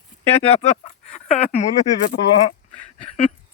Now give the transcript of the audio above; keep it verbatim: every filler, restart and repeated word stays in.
ఏం చేస్తావు? ముళ్ళు పెత్తవు.